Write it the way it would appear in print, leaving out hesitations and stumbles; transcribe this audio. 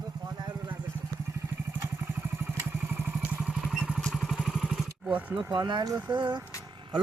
Phone આવેલો લાગે છે. બોસનો ફોન આવેલો છે.